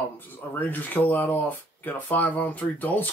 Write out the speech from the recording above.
Rangers kill that off. Get a 5-on-3. Don't